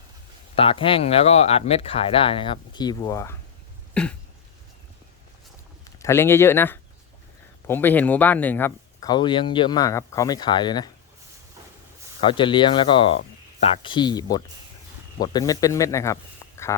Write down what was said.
ตากแห้งแล้วก็อัดเม็ดขายได้นะครับ ขี้วัว ถ้าเลี้ยงเยอะๆนะ ผมไปเห็นหมู่บ้านหนึ่งครับ เขาเลี้ยงเยอะมากครับ เขาไม่ขายเลยนะ เขาจะเลี้ยงแล้วก็ตากขี้บดเป็นเม็ดเป็นเม็ดนะครับ